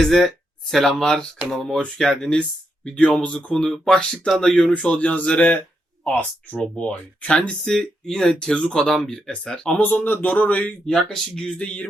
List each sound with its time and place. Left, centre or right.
0.0 s speech: centre
2.3 s speech: left
3.2 s speech: left
3.6 s speech: centre
3.9 s speech: left
6.7 s speech: left
7.6 s speech: centre
9.3 s speech: left
9.7 s a man's voice: left
10.8 s speech: centre
11.4 s speech: left